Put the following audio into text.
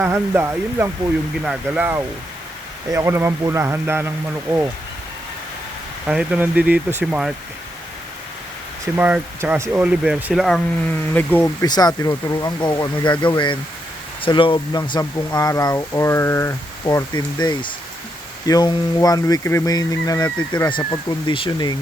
Handa, yun lang po yung ginagalaw. Eh ako naman po nahanda ng manok ko. Kahit na nandito si Mark. Si Mark tsaka si Oliver, sila ang nag-uumpisa, tinuturuan ko kung ano gagawin sa loob ng 10 araw or 14 days. Yung one week remaining na natitira sa pag-conditioning.